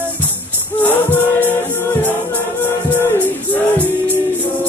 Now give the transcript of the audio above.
Hama yedu yamangwana ichaiyo.